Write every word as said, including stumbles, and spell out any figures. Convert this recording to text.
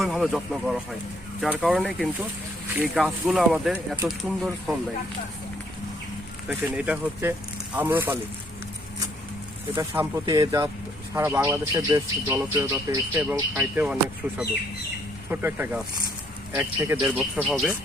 ভালো যত্ন করা হয়, যার কারণে কিন্তু এই গাছগুলো আমাদের এত সুন্দর ফল দেয়। দেখেন, এটা হচ্ছে আম্রপালি। এটা সম্প্রতি এ জাত সারা বাংলাদেশে বেশ জনপ্রিয়তা পেয়েছে এবং খাইতেও অনেক সুস্বাদু। ছোট্ট একটা গাছ, এক থেকে দেড় বছর হবে।